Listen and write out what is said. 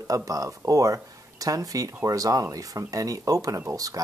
Above or 10 feet horizontally from any openable sky.